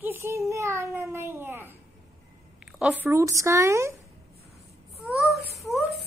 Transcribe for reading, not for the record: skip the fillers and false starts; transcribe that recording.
किसी में आना नहीं है। और फ्रूट्स कहाँ हैं? फ्रूट्स।